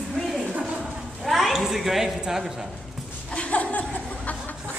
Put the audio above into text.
Breathing, right? He's a great photographer.